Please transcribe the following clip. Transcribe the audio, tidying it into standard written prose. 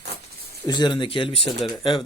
Üzerindeki elbiseleri evde.